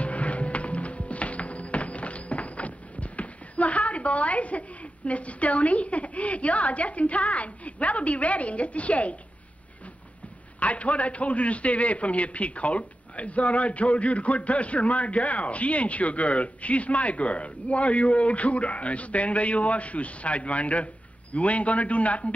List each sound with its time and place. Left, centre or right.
0.0 s music: left
10.6 s a man's voice: left